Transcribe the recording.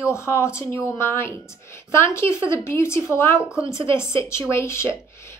Your heart and your mind. Thank you for the beautiful outcome to this situation.